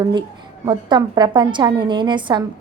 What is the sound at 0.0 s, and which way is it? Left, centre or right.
A woman's voice, centre.